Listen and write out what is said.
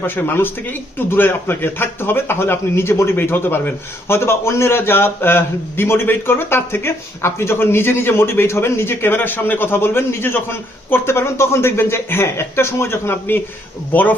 আশেপাশের মানুষ থেকে একটু দূরে আপনাকে থাকতে হবে, তাহলে আপনি নিজে মোটিভেট হতে পারবেন। হয়তোবা অন্যেরা যা ডিমোটিভেট করবে তার থেকে আপনি যখন নিজে নিজে মোটিভেট হবেন, নিজে ক্যামেরার সামনে কথা বলবেন, নিজে যখন করতে পারবেন, তখন দেখবেন যে হ্যাঁ, একটা সময় যখন আপনি বড়